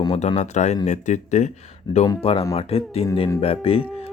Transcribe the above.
প্রমোদনাথ রায়ের নেতৃত্বে ডোমপাড়া মাঠে 3 দিন ব্যাপী।